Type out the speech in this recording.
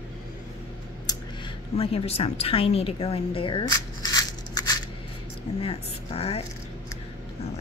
I'm looking for something tiny to go in there, in that spot.